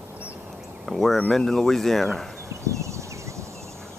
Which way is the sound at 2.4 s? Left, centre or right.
Right.